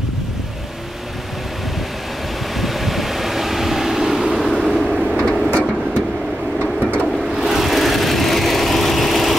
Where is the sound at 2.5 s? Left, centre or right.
Centre.